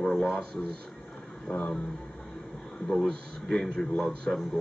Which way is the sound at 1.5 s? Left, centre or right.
Centre.